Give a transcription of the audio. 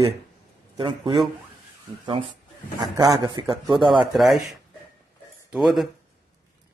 Tranquilo. Então a carga fica toda lá atrás, toda.